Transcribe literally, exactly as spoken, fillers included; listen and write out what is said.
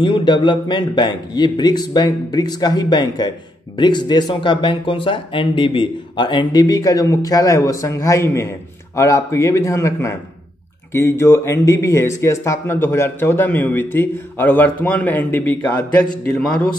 New development bank, ये BRICS bank, BRICS का ही bank है। ब्रिक्स देशों का बैंक कौन सा? एनडीबी। और एनडीबी का जो मुख्यालय है वो शंघाई में है। और आपको ये भी ध्यान रखना है कि जो एनडीबी है इसकी स्थापना दो हज़ार चौदह में हुई थी और वर्तमान में एनडीबी का अध्यक्ष डिल्मा।